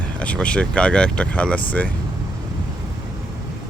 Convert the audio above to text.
আশেপাশে কাগা একটা খাল আছে।